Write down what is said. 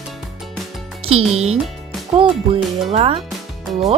Кінь, кобила,